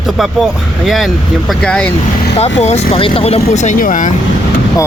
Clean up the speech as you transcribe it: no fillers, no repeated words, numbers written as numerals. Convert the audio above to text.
Ito pa po, ayan, yung pagkain. Tapos, pakita ko lang po sa inyo ha. O,